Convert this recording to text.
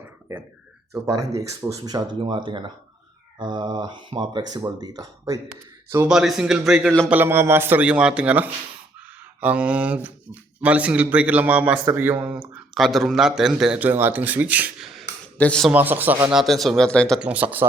Ayan. So para hindi expose masyado yung ating mga flexible dito. Okay. So bali single breaker lang pala, mga master, yung ating ano. Ang bali single breaker lang, mga master, yung kada room natin. Then ito yung ating switch. Then sumasaksakan natin. So meron tayong tatlong saksakan.